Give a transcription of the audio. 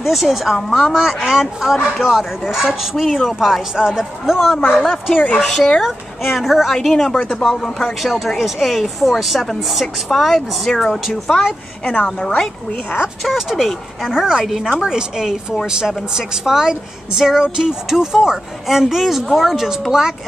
This is a mama and a daughter. They're such sweetie little pies. The little on my left here is Cher, and her ID number at the Baldwin Park Shelter is A4765025. And on the right, we have Chastity, and her ID number is A47650224. And these gorgeous black